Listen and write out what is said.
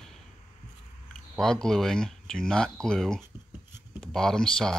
While gluing, do not glue the bottom side.